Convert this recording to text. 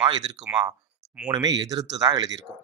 எதிர்க்குமா? மூணுமே எதிர்த்து தான் எழுதியிருக்கும்.